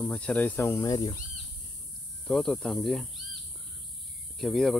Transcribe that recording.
Vamos a echar ahí sahumerio. Todo también. Que vida.